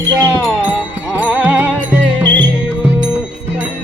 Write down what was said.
Mahadev.